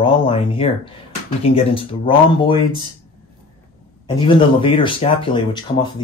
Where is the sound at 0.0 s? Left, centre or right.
Centre.